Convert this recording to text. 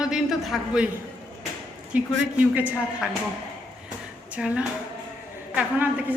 দিন তো থাকবোই, কি করে কিউকে ছাড়া থাকবো। চলো এখন আর দেখি।